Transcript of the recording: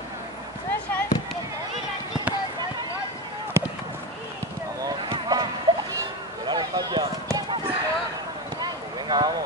Vamos. Llegar España. Venga, vamos.